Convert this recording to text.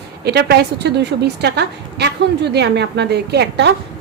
এটার প্রাইস হচ্ছে 220 টাকা। এখন যদি আমি আপনাদেরকে একটা